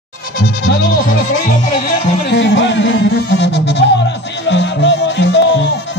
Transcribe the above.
Saludos a nuestro amigo presidente municipal. Ahora sí lo agarró bonito.